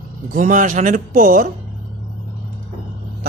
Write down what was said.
ঘুম আসানের পর।